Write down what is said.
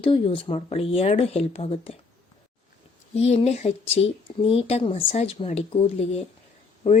ಇದು ಯೂಸ್ ಮಾಡ್ಕೊಳ್ಳಿ, ಎರಡು ಹೆಲ್ಪ್ ಆಗುತ್ತೆ. ಈ ಎಣ್ಣೆ ಹಚ್ಚಿ ನೀಟಾಗಿ ಮಸಾಜ್ ಮಾಡಿ ಕೂದಲಿಗೆ. ಒಳ್ಳೆ.